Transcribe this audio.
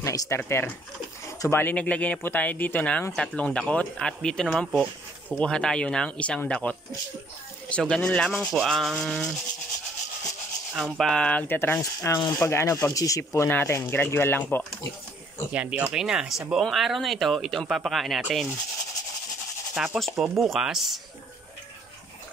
Na starter. So bali naglagay na po tayo dito ng tatlong dakot at dito naman po kukuha tayo ng isang dakot. So ganun lamang po ang pagsiship po natin, gradual lang po. Yan, di okay na. Sa buong araw na ito, ito ang papakain natin. Tapos po bukas,